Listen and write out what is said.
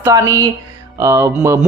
Pakistani.